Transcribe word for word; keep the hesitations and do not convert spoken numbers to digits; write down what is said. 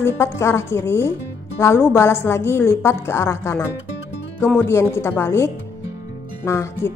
Lipat ke arah kiri, lalu balas lagi lipat ke arah kanan. Kemudian kita balik. Nah, kita